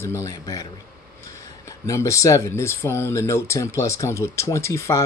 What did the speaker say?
milliamp battery. Number 7, this phone, the Note 10 Plus, comes with 25